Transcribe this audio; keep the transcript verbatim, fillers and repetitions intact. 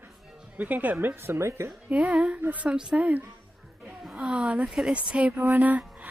We can get mixed and make it. Yeah, that's what I'm saying. Oh, look at this table runner.